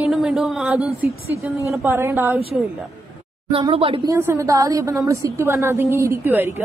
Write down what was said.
വീണ്ടും വീണ്ടും അത് സിറ്റ് സിറ്റ് എന്നിങ്ങനെ പറയേണ്ട ആവശ്യമില്ല. നമ്മൾ പഠിപ്പിക്കുന്ന സമയത്ത് ആദ്യം ഇപ്പം നമ്മൾ സിറ്റ് പറഞ്ഞാൽ അതിങ്ങനെ ഇരിക്കുമായിരിക്കും.